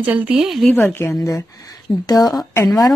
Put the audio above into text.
चलती है? रिवर के अंदर। The